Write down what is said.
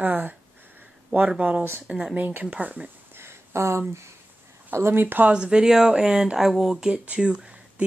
water bottles in that main compartment. Let me pause the video and I will get to the